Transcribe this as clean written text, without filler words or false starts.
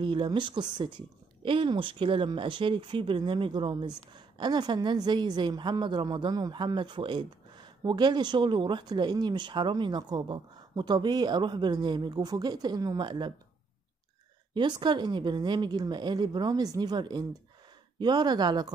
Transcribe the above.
ليلة مش قصتي. إيه المشكلة لما أشارك في برنامج رامز؟ أنا فنان زي محمد رمضان ومحمد فؤاد، وجالي شغل ورحت لاني مش حرامي نقابة، وطبيعي أروح برنامج، وفوجئت انه مقلب. يذكر ان برنامج المقالب رامز Never End يعرض على.